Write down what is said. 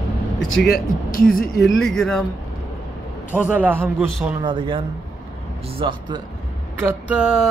Ichiga 250 gramm toza lahm go'sht solinadigan Jizzaxni katta.